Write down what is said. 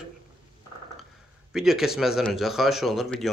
Video keçməzdən öncə xahiş olunur videonu